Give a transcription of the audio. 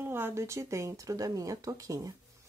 Lado de dentro da minha touquinha.